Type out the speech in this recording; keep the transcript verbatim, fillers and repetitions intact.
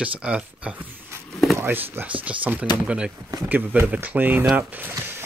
Just a, a, I, that's just something I'm gonna give a bit of a clean up.